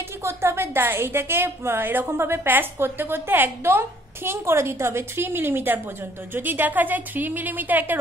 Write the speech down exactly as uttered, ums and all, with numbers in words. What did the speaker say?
কি করতে হবে, এইটাকে এরকমভাবে প্যাচ করতে করতে একদম থিন করে দিতে হবে থ্রি মিলিমিটার পর্যন্ত। যদি দেখা যায় থ্রি মিলিমিটার একটা।